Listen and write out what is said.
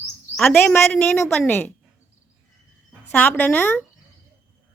அதே மாதிரி நீனும் பண்ணு. சாப்பிடணும்.